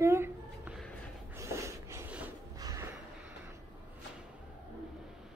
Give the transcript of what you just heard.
There.